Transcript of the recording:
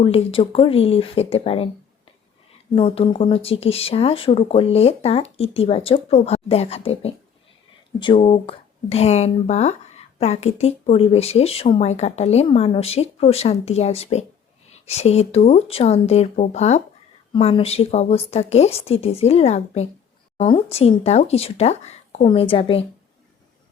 উল্লেখযোগ্য রিলিফ পেতে পারেন। নতুন কোনো চিকিৎসা শুরু করলে তা ইতিবাচক প্রভাব দেখা দেবে। যোগ, ধ্যান বা প্রাকৃতিক পরিবেশে সময় কাটালে মানসিক প্রশান্তি আসবে। সেহেতু চন্দ্রের প্রভাব মানসিক অবস্থাকে স্থিতিশীল রাখবে এবং চিন্তাও কিছুটা কমে যাবে।